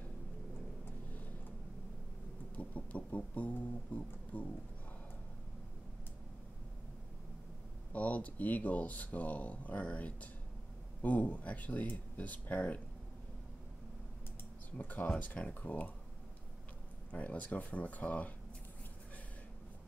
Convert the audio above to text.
Boop, boop, boop, boop, boop, boop, boop. Bald eagle skull. Alright. Ooh, actually, this parrot. This macaw is kind of cool. Alright, let's go for macaw.